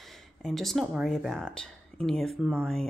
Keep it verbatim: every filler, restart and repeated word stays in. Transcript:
and just not worry about any of my